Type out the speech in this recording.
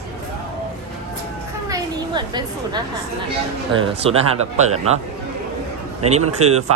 ข้างในนี้เหมือนเป็นศูนย์อาหารนะ เออศูนย์อาหารแบบเปิดเนาะ ในนี้มันคือ